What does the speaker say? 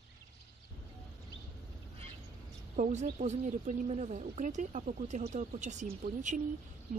Pouze po zimě doplníme nové úkryty a pokud je hotel počasím poničený,